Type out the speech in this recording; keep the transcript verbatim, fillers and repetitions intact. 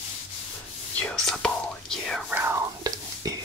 Usable year-round.